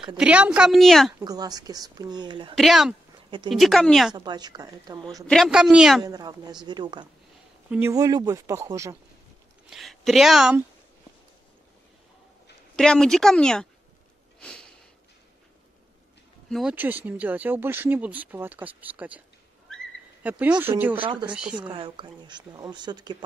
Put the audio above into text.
Трям, ко мне! Глазки спаниеля. Трям! Это иди ко мне! Собачка, это может Трям, ко мне! Своенравная зверюга. У него любовь похожа. Трям! Трям, иди ко мне! Ну вот что с ним делать? Я его больше не буду с поводка спускать. Я понимаю, что девушка красивая. Спускаю, конечно. Он все-таки.